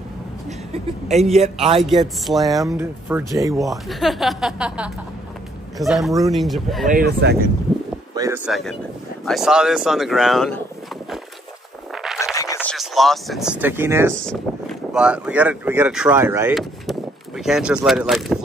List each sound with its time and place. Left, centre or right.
1.3 s a man's voice: right
1.8 s speech: centre
3.6 s speech: centre
6.9 s speech: right
8.1 s a sound: centre
8.5 s speech: centre
12.4 s speech: centre